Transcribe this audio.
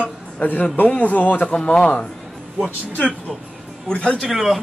나 진짜 너무 무서워. 잠깐만. 와, 진짜 예쁘다. 우리 사진 찍으려면.